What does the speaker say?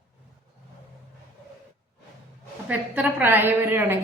അപ്പം എത്ര പ്രായം വരെയാണെങ്കിലും.